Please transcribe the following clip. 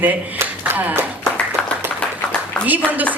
ಈ ಒಂದು.